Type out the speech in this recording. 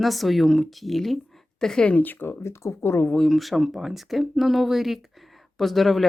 На своєму тілі. Тихенечко відкупкуровуємо шампанське на Новий рік. Поздоровляю.